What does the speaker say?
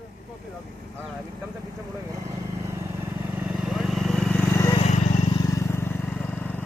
हाँ, एकदम से पीछे मुड़ेंगे ना।